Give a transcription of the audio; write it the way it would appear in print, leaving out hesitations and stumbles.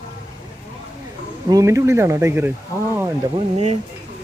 റൂമിന്റെ ഉള്ളിലാണോ ടൈഗർ? ആ, എന്റെ പൊന്നെ.